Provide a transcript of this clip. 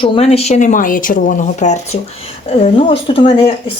Що у мене ще немає червоного перцю. Ну, ось тут у мене.